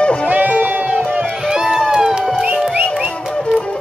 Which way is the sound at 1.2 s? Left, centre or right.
Centre.